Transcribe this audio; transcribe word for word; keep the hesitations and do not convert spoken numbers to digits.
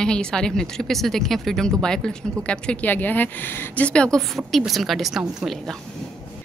हैं। ये सारे हमने थ्री पीसेस देखे हैं। Freedom to bye collection को कैप्चर किया गया है, जिस पे आपको फोर्टी परसेंट का डिस्काउंट मिलेगा।